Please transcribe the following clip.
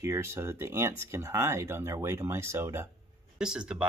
Here so that the ants can hide on their way to my soda. This is the